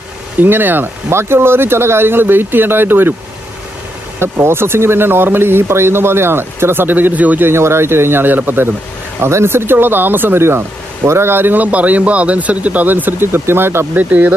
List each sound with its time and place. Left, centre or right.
0.4 s speech: right
4.2 s speech: right
7.4 s speech: right